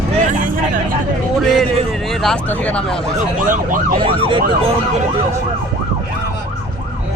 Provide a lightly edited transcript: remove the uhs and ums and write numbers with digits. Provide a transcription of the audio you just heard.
ওরে রে রে রে, রাস্তা থেকে নামে। একটু গরম করে দিয়ে।